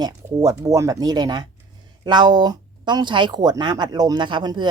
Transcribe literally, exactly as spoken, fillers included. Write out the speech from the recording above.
เนี่ยขวดบวมแบบนี้เลยนะ เราต้องใช้ขวดน้ำอัดลมนะคะเพื่อนๆ